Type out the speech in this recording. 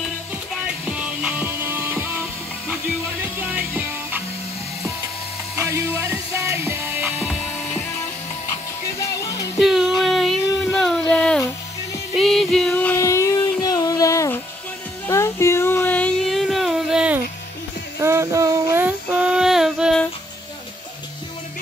You and you know that. Need you and you know that. Love you and you know that. I know it's forever.